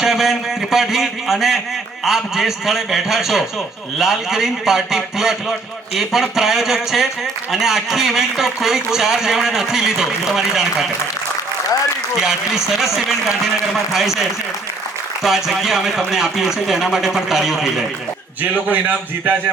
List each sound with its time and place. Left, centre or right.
0.0 s a man's voice: centre
12.2 s a man's voice: centre
15.2 s a man's voice: centre
18.5 s a man's voice: centre